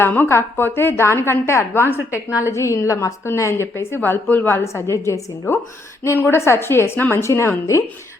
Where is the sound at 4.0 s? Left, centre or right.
Left.